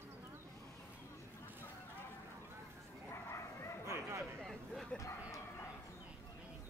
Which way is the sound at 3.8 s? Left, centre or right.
Right.